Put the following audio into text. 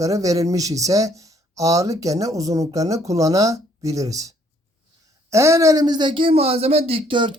Verilmiş ise ağırlık yerine uzunluklarını kullanabiliriz. Eğer elimizdeki malzeme dikdörtgen